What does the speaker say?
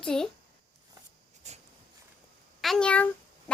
뭐지? 안녕.